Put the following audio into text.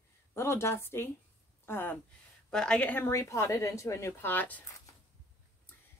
A little dusty, but I get him repotted into a new pot.